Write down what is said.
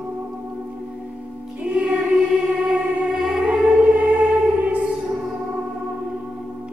Kyrie eleison.